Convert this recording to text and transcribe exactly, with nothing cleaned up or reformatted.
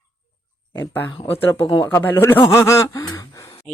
Ayan pa, otro po kung wa kabalo no.